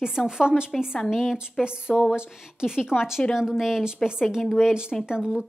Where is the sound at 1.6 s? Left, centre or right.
Right.